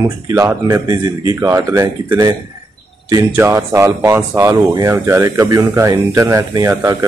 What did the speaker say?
मुश्किलात में अपनी ज़िंदगी काट रहे हैं। कितने 3-4 साल 5 साल हो गए हैं बेचारे, कभी उनका इंटरनेट नहीं आता।